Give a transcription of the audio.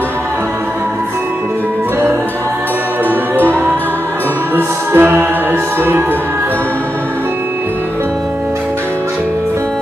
Pines, with the mud by river, on the skyscraper.